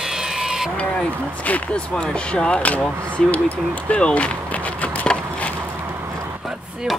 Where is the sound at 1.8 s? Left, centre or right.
Centre.